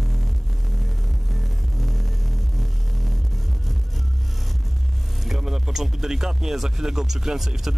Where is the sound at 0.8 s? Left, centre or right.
Centre.